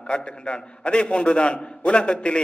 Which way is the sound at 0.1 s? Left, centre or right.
Left.